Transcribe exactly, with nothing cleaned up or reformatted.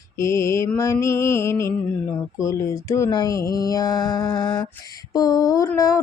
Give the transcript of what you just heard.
ఏమని నిన్ను కొలుతునయ్యా. పూర్ణ.